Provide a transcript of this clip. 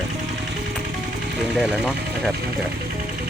เก่งได้แล้วเนาะนะครับมันก็